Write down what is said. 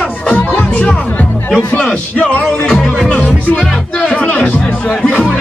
One time. Yo, Flush. Yo, I don't need Yo, Flush. We doing that. Flush. We doing.